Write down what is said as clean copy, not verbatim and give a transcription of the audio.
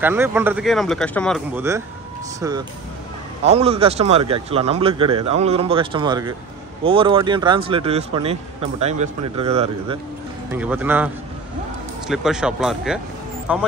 Convey பண்ணுறதுக்கே நம்மளுக்கு கஷ்டமாக இருக்கும்போது அவங்களுக்கு கஷ்டமாக இருக்குது. ஆக்சுவலாக நம்மளுக்கு கிடையாது, அவங்களுக்கு ரொம்ப கஷ்டமாக இருக்குது. ஒவ்வொரு வாட்டியும் டிரான்ஸ்லேட்டர் யூஸ் பண்ணி நம்ம டைம் வேஸ்ட் பண்ணிகிட்டு இருக்கதா இருக்குது. இங்கே பார்த்தீங்கன்னா ஸ்லிப்பர் ஷாப்லாம் இருக்குது.